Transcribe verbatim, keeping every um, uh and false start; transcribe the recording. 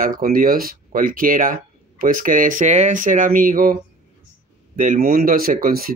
Con Dios. Cualquiera, pues, que desee ser amigo del mundo se constituye.